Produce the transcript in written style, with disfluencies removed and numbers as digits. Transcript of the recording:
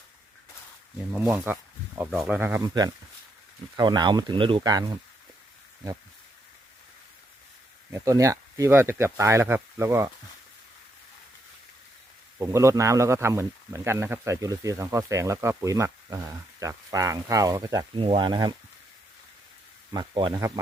เนี่ยมะม่วงก็ออกดอกแล้วนะครับเพื่อน เข้าหนาวมาถึงฤดูกาลครับ ครับ เนี่ยต้นเนี้ยที่ว่าจะเกือบตายแล้วครับ แล้วก็ ผมก็รดน้ำแล้วก็ทำเหมือนกันนะครับ ใส่จุลินทรีย์สังเคราะห์แสงแล้วก็ปุ๋ยหมัก จากฟางข้าวแล้วก็จากขี้งัวนะครับ หมักก่อนนะครับ